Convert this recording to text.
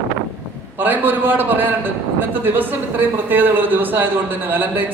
പറയുമ്പോൾ ഒരുപാട് പറയാനുണ്ട്. ഇന്നത്തെ ദിവസം ഇത്രയും പ്രത്യേകതയുള്ള ഒരു ദിവസമായതുകൊണ്ട് തന്നെ വാലന്റൈൻസ്.